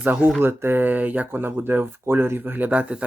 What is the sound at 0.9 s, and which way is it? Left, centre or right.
Speech, right.